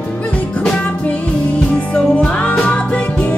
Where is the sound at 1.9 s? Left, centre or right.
Centre.